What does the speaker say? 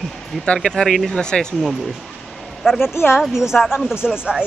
Di target hari ini selesai semua, Bu? Target iya, diusahakan untuk selesai.